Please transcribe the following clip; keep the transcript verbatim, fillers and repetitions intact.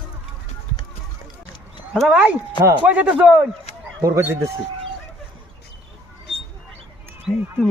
দাদা ভাই, হ্যাঁ। কই যেতেছ? তোর কাছে যেতেছি। তুমি।